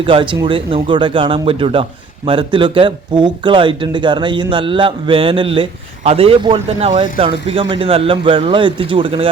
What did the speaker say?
കാഴ്ചയും കൂടി നമുക്കിവിടെ കാണാൻ പറ്റും കേട്ടോ. മരത്തിലൊക്കെ പൂക്കളായിട്ടുണ്ട്. കാരണം ഈ നല്ല വേനലിൽ അതേപോലെ തന്നെ അവയെ തണുപ്പിക്കാൻ വേണ്ടി നല്ല വെള്ളം എത്തിച്ചു കൊടുക്കണം.